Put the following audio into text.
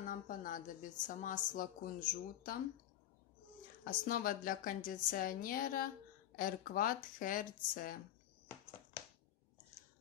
Нам понадобится масло кунжута, основа для кондиционера Эркват HRC.